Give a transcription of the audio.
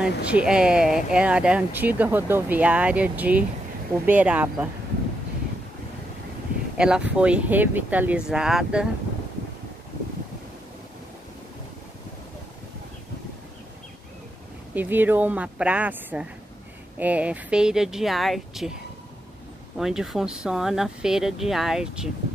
Era a antiga rodoviária de Uberaba. Ela foi revitalizada. E virou uma praça, feira de arte, onde funciona a feira de arte.